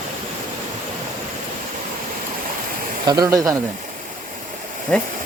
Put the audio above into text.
കണ്ടിട്ടുണ്ടോ ഈ സാധനത്തിന്?